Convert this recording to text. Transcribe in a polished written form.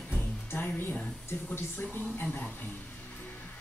Pain, diarrhea, difficulty sleeping, and back pain.